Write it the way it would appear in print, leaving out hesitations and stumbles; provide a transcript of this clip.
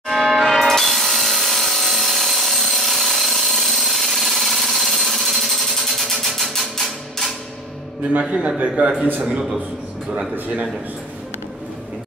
Imagínate cada 15 minutos durante 100 años.